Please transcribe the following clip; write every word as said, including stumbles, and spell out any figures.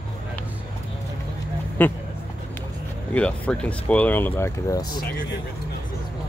Look at that freaking spoiler on the back of this.